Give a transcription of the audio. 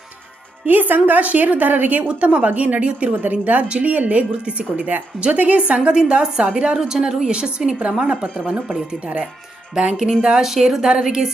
ಈ ಸಂಘ ಷೇರುದಾರರಿಗೆ ಉತ್ತಮವಾಗಿ ನಡೆಯುತ್ತಿರುವುದರಿಂದ ಜಿಲ್ಲೆಯಲ್ಲೇ ಗುರುತಿಸಿಕೊಂಡಿದೆ. ಜೊತೆಗೆ ಸಂಘದಿಂದ ಸಾವಿರಾರು ಜನರು ಯಶಸ್ವಿನಿ ಪ್ರಮಾಣ ಪತ್ರವನ್ನು ಪಡೆಯುತ್ತಿದ್ದಾರೆ. ಬ್ಯಾಂಕಿನಿಂದ ಷೇರುದಾರರಿಗೆ.